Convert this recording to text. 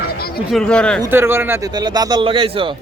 পুতুর ঘরে। পুতের ঘরে নাতি, তাহলে দাদার লগাইছো।